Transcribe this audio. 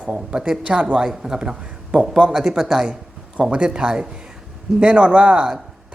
ของประเทศชาติไว้นะครับพี่น้องปกป้องอธิปไตยของประเทศไทย แน่นอนว่า